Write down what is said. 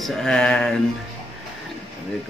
And